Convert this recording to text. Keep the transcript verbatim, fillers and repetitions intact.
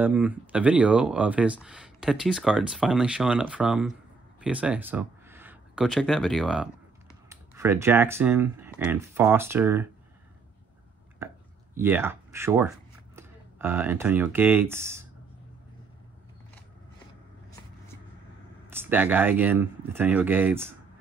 Um, a video of his Tatis cards finally showing up from P S A. So go check that video out. Fred Jackson, Aaron Foster. Yeah, sure. Uh, Antonio Gates. It's that guy again, Antonio Gates.